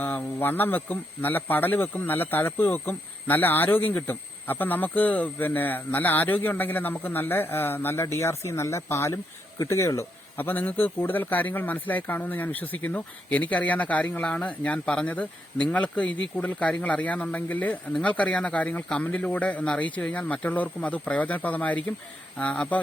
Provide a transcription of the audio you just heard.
വണ്ണം വെക്കും, നല്ല പടല് വെക്കും, നല്ല തഴപ്പ് വെക്കും, നല്ല ആരോഗ്യം കിട്ടും. അപ്പം നമുക്ക് പിന്നെ നല്ല ആരോഗ്യം ഉണ്ടെങ്കിലേ നമുക്ക് നല്ല DRC നല്ല പാലും കിട്ടുകയുള്ളൂ. അപ്പോൾ നിങ്ങൾക്ക് കൂടുതൽ കാര്യങ്ങൾ മനസ്സിലായി കാണുമെന്ന് ഞാൻ വിശ്വസിക്കുന്നു. എനിക്കറിയാവുന്ന കാര്യങ്ങളാണ് ഞാൻ പറഞ്ഞത്. നിങ്ങൾക്ക് ഇതിൽ കൂടുതൽ കാര്യങ്ങൾ അറിയാന്നുണ്ടെങ്കിൽ നിങ്ങൾക്കറിയാവുന്ന കാര്യങ്ങൾ കമന്റിലൂടെ ഒന്ന് അറിയിച്ചു കഴിഞ്ഞാൽ മറ്റുള്ളവർക്കും അത് പ്രയോജനപ്രദമായിരിക്കും. അപ്പോൾ.